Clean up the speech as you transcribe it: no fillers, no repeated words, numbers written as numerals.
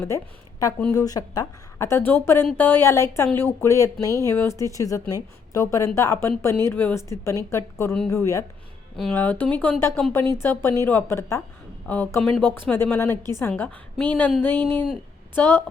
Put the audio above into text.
टाकून घेऊ शकता. आता जोपर्यंत याला एक चांगली उकळी येत नाही, हे व्यवस्थित शिजत नाही, तोपर्यंत आपण पनीर व्यवस्थितपणे कट करून घेऊयात. तुम्ही कोणत्या कंपनीचं पनीर वापरता कमेंट बॉक्समध्ये मला नक्की सांगा. मी नंदिनीचं.